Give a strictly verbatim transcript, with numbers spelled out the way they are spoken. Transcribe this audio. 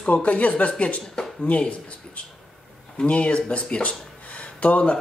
Ok, jest bezpieczne. Nie jest bezpieczne. Nie jest bezpieczne. To na